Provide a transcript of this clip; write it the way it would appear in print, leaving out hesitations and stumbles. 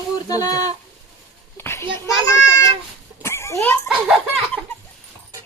चला.